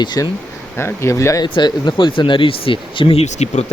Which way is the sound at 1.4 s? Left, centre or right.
Left.